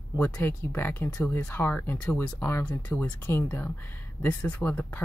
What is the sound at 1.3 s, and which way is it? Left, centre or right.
Speech, left.